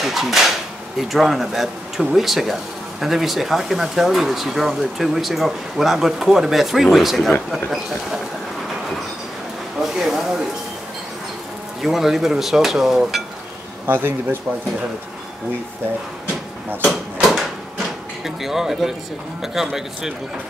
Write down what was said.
Which he drawn about 2 weeks ago. And then we say, how can I tell you that she drawn it 2 weeks ago when I got caught about 3 weeks ago? Okay, Manolis. You want a little bit of a sauce, or I think the best part is to have it with that mustard now. 50 high, but I can't make it suitable for.